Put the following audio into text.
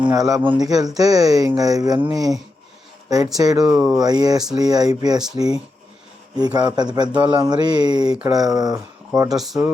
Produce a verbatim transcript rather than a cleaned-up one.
అలా ముందుకెళ్తే ఇంకా ఇవన్నీ రైట్ సైడు ఐఏఎస్లు, ఐపీఎస్లు, ఇక పెద్ద పెద్ద వాళ్ళందరి ఇక్కడ క్వార్టర్స్.